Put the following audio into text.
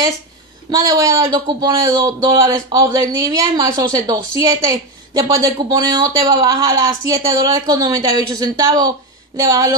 Más le voy a dar dos cupones de $2 off del Nivea Smart Source 27. Después del cuponeo te va a bajar a $7 con 98 centavos. Le bajan los